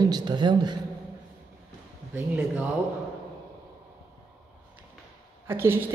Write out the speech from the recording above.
Tá vendo? Bem legal. Aqui a gente